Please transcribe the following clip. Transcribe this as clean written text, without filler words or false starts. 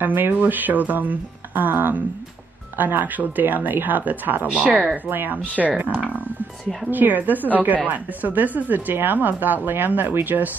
And maybe we'll show them an actual dam that you have that's had a lot of lambs. Sure. See how many? Here, this is a good one. So this is the dam of that lamb that we just